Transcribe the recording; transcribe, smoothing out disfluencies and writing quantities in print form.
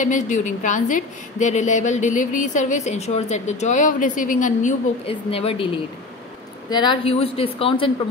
Damage during transit. Their reliable delivery service ensures that the joy of receiving a new book is never delayed. There are huge discounts and